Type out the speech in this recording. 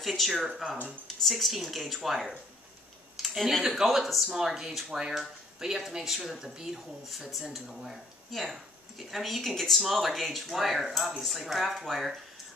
Fit your 16 gauge wire. And you could go with the smaller gauge wire, but you have to make sure that the bead hole fits into the wire. Yeah. I mean, you can get smaller gauge wire, obviously, craft wire.